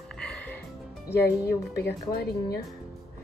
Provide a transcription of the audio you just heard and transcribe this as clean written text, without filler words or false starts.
E aí eu vou pegar clarinha.